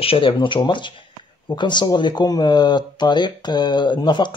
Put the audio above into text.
شارع بن تومرت، وكنصور لكم الطريق النفق.